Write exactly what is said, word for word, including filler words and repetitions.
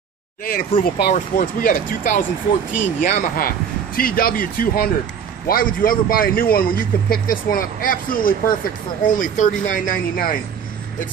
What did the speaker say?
Today at Approval Powersports, we got a two thousand fourteen Yamaha T W two hundred. Why would you ever buy a new one when you can pick this one up absolutely perfect for only thirty-nine ninety-nine? It's